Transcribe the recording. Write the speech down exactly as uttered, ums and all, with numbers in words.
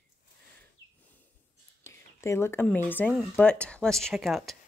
They look amazing, but let's check out